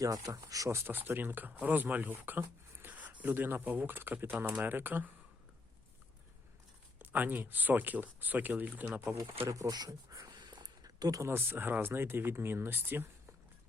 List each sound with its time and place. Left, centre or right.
0.0 s speech: right
7.0 s speech: right
9.5 s speech: right
10.1 s a sound: right
11.3 s speech: right